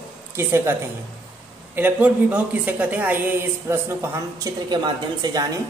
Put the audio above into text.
किसे कहते हैं? इलेक्ट्रोड विभव किसे कहते हैं? आइए इस प्रश्न को हम चित्र के माध्यम से जानें।